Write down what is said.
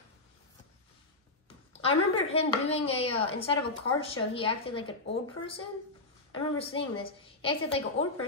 I remember him doing a, inside of a card show, he acted like an old person. I remember seeing this. He acted like an old person.